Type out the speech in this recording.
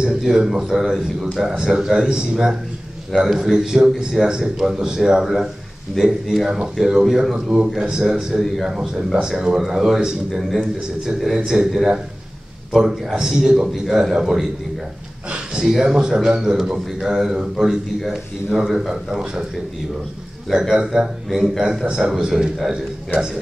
Sentido de mostrar la dificultad acertadísima la reflexión que se hace cuando se habla de, digamos, que el gobierno tuvo que hacerse, digamos, en base a gobernadores, intendentes, etcétera, etcétera, porque así de complicada es la política. Sigamos hablando de lo complicada de la política y no repartamos adjetivos. La carta me encanta, salvo esos detalles. Gracias.